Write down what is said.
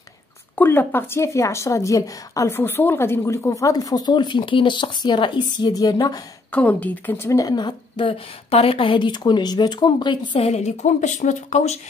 كل partie فيها 10 ديال الفصول. غادي نقول لكم في هذه الفصول فين كاينه الشخصية الرئيسية ديالنا Candide. كنتمنى ان هاد الطريقة هذه تكون عجباتكم. بغيت نسهل عليكم باش ما تبقاوش.